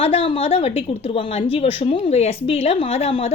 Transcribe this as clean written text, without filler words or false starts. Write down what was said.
மாதம் மாதம் வட்டி கொடுத்துருவாங்க. 5 வருஷமும் உங்கள் எஸ்பியில் மாதா மாதம்.